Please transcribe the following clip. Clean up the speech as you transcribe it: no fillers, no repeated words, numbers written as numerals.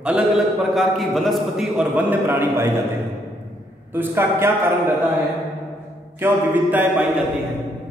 अलग अलग प्रकार की वनस्पति और वन्य प्राणी पाए जाते हैं। तो इसका क्या कारण रहता है, क्या विविधताएं पाई जाती है?